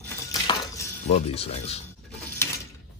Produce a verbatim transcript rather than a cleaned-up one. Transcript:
Love these things.